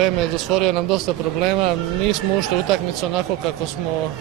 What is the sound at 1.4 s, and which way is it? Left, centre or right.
Speech, right.